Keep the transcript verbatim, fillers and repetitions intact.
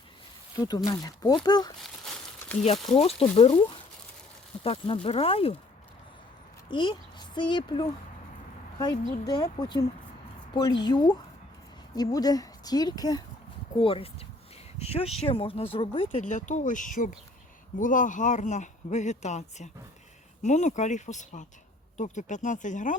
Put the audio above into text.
Тут у мене попел, і я просто беру, отак набираю і сиплю. Хай буде, потім полью, і буде тільки користь. Що ще можна зробити для того, щоб була гарна вегетація? Монокалійфосфат. Тобто п'ятнадцять грам.